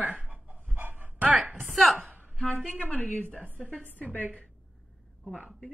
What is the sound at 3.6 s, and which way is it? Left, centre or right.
Speech, right.